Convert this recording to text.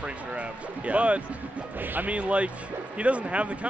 Frame grab. Yeah. But, I mean, like, he doesn't have the kind